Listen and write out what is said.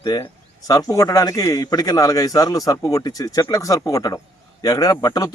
సర్పు కొట్టడానికి ఇప్పటికే 4-5 సార్లు సర్పు కొట్టించి చెట్లకు సర్పు కొట్టడం, ఎక్కడైనా బట్టలు.